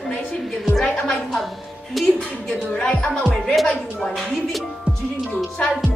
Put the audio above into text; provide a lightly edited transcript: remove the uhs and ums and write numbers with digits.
Unaishi in Githurai ama you have lived in Githurai ama wherever you were living during your childhood.